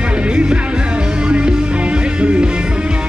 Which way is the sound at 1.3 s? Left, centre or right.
Right.